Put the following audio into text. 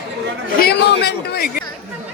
हे मोमेंट वेगळं.